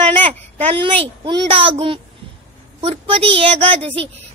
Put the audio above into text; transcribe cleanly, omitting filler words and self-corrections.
நன்மை உண்டாகும். உற்பத்தி ஏகாதசி.